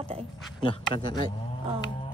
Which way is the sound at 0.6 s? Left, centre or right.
Centre.